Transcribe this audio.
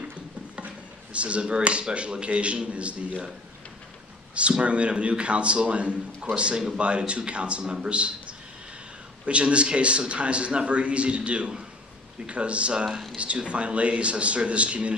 This is a very special occasion, is the swearing in of a new council and, of course, saying goodbye to two council members, which in this case sometimes is not very easy to do because these two fine ladies have served this community.